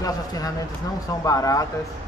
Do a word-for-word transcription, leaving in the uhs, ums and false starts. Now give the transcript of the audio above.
Nossas ferramentas não são baratas.